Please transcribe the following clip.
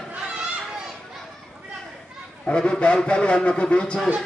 और अभी बाल पहलवानों के बीच।